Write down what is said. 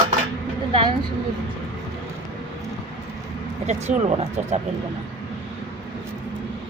কিন্তু দারুণ সুন্দর হয়েছে। এটা ছুলবো না, চোচা ফেলবো না।